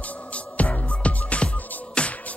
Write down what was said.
(no speech)